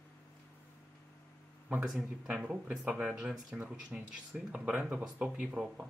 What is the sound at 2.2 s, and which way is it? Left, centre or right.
Speech, centre.